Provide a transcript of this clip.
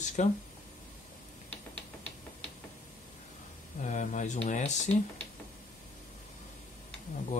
Mais um S. Agora.